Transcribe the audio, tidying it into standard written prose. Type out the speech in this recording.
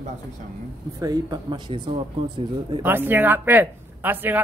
M fè hip hop mache san w ap kontinye. Ansyen rapè, ansyen rapè.